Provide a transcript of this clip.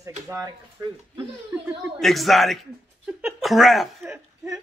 Exotic fruit. Exotic crap.